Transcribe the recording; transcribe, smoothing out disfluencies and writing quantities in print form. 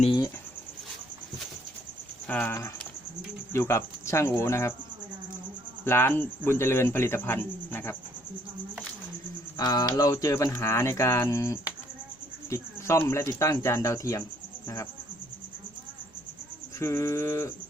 นี้ อยู่กับช่างโอนะครับ ร้านบุญเจริญผลิตภัณฑ์นะครับ เราเจอปัญหาในการ ติดซ่อมและติดตั้งจานดาวเทียมนะครับ คือ